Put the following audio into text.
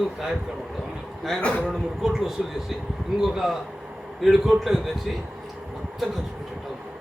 కార్యక్రమంలో ఆయన ఒక 2-3 కోట్లు వసూలు చేసి ఇంకొక 7 కోట్లు తెచ్చి మొత్తం ఖర్చు పెట్టేటాం.